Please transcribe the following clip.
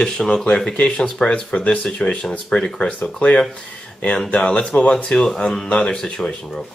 Additional clarification spreads for this situation is pretty crystal clear. And let's move on to another situation real quick.